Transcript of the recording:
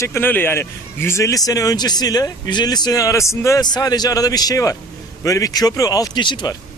Gerçekten öyle yani 150 sene öncesiyle 150 sene arasında sadece arada bir şey var. Böyle bir köprü, alt geçit var.